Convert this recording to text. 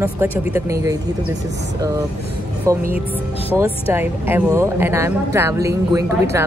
Of Kutch अभी तक नहीं गई थी, तो this is for me it's first time ever and I am travelling, going to be.